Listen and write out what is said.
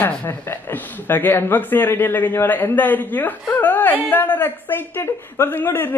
Okay, unbox ചെയ്യാൻ ready അല്ലേ കുഞ്ഞുമോളെ? എന്തായിരിക്കും? എന്താണ് ഒരു എക്സൈറ്റഡ്? കുറച്ച് ഇങ്ങോട്ട് വരുന്നത്.